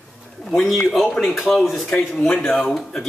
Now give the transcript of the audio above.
When you open and close this casing window, again,